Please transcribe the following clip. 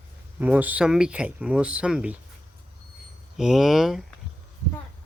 મોસંબી ખાય, મોસંબી. હે.